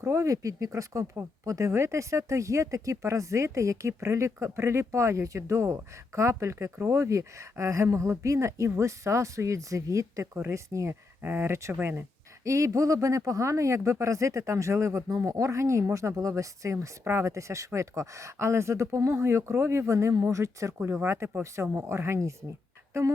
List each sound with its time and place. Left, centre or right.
0.0 s speech: right
11.2 s speech: right
12.5 s speech: right